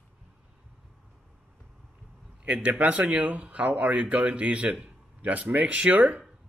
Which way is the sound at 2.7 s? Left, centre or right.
Right.